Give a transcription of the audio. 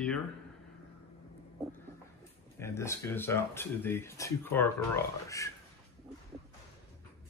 Here, and this goes out to the two-car garage.